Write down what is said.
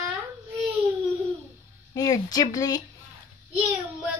Your Ghibli. You.